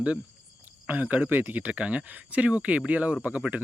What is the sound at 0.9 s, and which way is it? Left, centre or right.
Speech, right.